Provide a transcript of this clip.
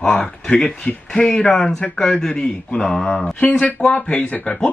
아, 되게 디테일한 색깔들이 있구나. 흰색과 베이지 색깔.